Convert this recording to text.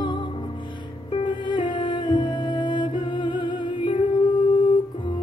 Wherever you go.